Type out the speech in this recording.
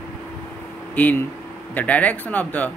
In the direction of the